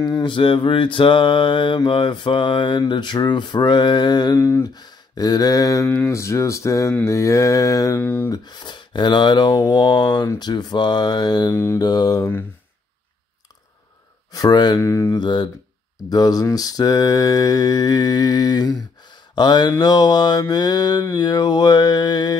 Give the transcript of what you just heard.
Every time I find a true friend, it ends just in the end. And I don't want to find a friend that doesn't stay. I know I'm in your way.